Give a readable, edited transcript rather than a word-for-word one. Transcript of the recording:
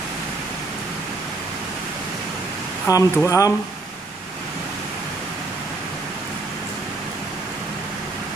Arm to arm.